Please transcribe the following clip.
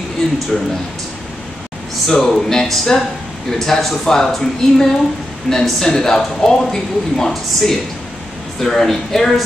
Internet. So, next step, you attach the file to an email and then send it out to all the people who want to see it. If there are any errors